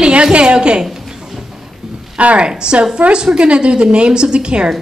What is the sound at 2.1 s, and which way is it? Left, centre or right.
A woman's voice, right.